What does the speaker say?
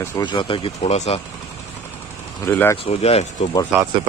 मैं सोच रहा था कि थोड़ा सा रिलैक्स हो जाए तो बरसात से।